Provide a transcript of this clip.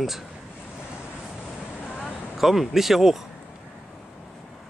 Komm, nicht hier hoch.